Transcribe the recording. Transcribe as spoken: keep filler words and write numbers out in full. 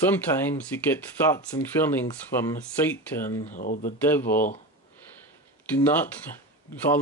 Sometimes you get thoughts and feelings from Satan or the devil. Do not follow.